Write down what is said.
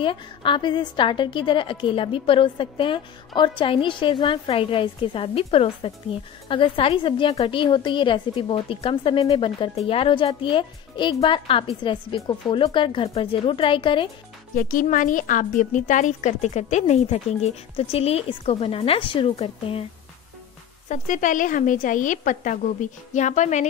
है। आप इसे स्टार्टर की तरह अकेला भी परोस सकते हैं और Chinese Schezwan fried rice के साथ भी परोस सकती हैं। अगर सारी सब्जियां कटी हो तो ये रेसिपी बहुत ही कम समय में बनकर तैयार हो जाती है। एक बार आप इस रेसिपी को फॉलो कर घर पर ज़रूर ट्राई करें। यकीन मानिए आप भी अपनी तारीफ करते करते नहीं थकेंगे। तो चलिए इसको बनाना शुरू करते हैं। सबसे पहले हमें चाहिए पत्ता गोभी। यहाँ पर मैंने